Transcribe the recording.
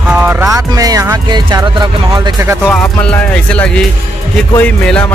और रात में यहाँ के चारों तरफ के माहौल देख सकत हो आप मन ला ऐसे लगी कि कोई मेला।